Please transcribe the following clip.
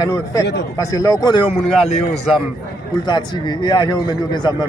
Nou fèt. Paske lè ou konnen yon moun rale yon zam pou l ta tire, e ajan yo menm yo gen zam nan.